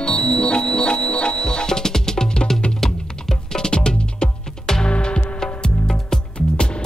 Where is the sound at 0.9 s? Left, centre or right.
Left.